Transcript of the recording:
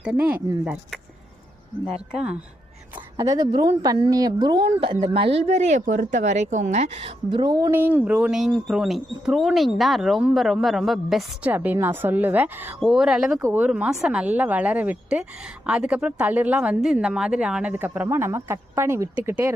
தானே இந்த இருக்கு, இந்த இருக்கா. அதாவது ப்ரூன் பண்ணி, ப்ரூன் இந்த மல்பெரியை பொறுத்த வரைக்குங்க pruning pruning pruning pruning தான் ரொம்ப ரொம்ப ரொம்ப பெஸ்ட்டு அப்படின்னு நான் சொல்லுவேன். ஓரளவுக்கு ஒரு மாதம் நல்லா வளர விட்டு அதுக்கப்புறம் தளிர்லாம் வந்து இந்த மாதிரி ஆனதுக்கப்புறமா நம்ம கட் பண்ணி விட்டுக்கிட்டே.